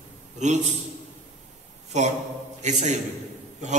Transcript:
Rules for SI unit. So how